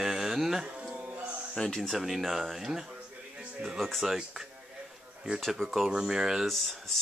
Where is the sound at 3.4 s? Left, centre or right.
Right.